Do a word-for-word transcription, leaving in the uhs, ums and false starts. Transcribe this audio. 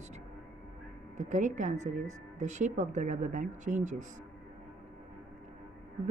The correct answer is the shape of the rubber band changes.